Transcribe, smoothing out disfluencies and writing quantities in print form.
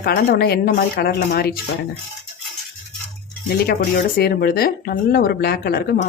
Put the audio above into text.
கலந்த உடனே என்ன மாதிரி கலரில் மாறிடுச்சு பாருங்கள். நெல்லிக்காய் பொடியோடு சேரும் பொழுது நல்ல ஒரு பிளாக் கலருக்கு.